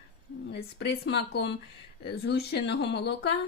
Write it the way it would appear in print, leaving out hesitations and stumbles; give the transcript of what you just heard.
з присмаком згущеного молока.